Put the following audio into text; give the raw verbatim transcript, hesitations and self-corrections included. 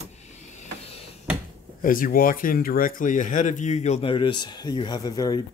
As you walk in directly ahead of you, you'll notice you have a very